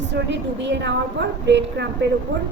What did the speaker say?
মিশ্রণে ডুবিয়ে নেওয়ার পর ব্রেড ক্রাম্পের উপর।